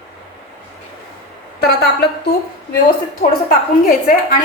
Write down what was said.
तर आता आपलं तूप व्यवस्थित थोडंसं तापून घ्यायचं आहे आणि